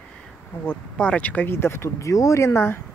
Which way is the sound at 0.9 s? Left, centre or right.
Centre.